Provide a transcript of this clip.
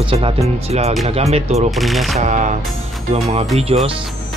Kung saan natin sila ginagamit, turo ko niya sa ibang mga videos.